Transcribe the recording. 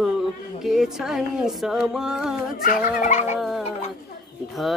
के छ नि समाचार।